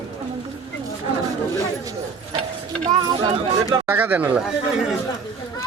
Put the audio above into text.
টাকা দেন।